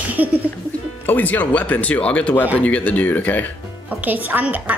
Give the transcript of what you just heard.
Oh, he's got a weapon too. I'll get the weapon, you get the dude, okay? Okay, so I'm.